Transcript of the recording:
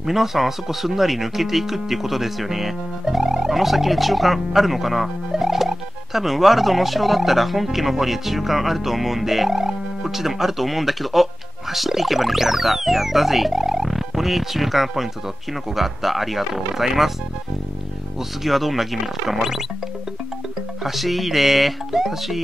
皆さんあそこすんなり抜けていくっていうことですよね。あの先に中間あるのかな。多分ワールドの城だったら本家の方に中間あると思うんで、こっちでもあると思うんだけど、お、走っていけば抜けられた。やったぜ。ここに中間ポイントとキノコがあった。ありがとうございます。お次はどんなギミックかも。走れ走。